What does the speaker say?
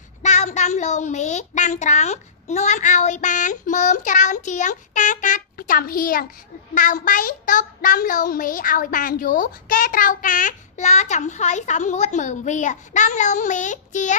ដើមដំឡូងមីដាំត្រង់នាំឲ្យបានមើមច្រើនជាងការកាត់ចំហៀង។ ដើម្បីទុកដំឡូងមីឲ្យបានយូរ គេត្រូវការឡចំហុយសម្ងួតមើមវា។ ដំឡូងមីជា